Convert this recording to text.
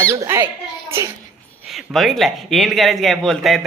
अजून बघितलं, एंड करायचं काय बोलतायत.